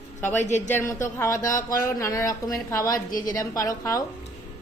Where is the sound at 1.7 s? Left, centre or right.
Centre.